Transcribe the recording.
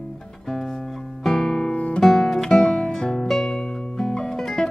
(no speech)